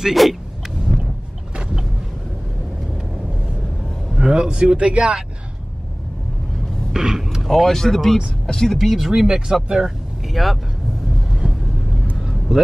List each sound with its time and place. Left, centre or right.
0.1 s speech: centre
0.9 s vehicle: centre
4.1 s speech: centre
6.9 s speech: centre
7.4 s speech: centre
8.9 s speech: centre
9.8 s vehicle: centre
12.2 s vehicle: centre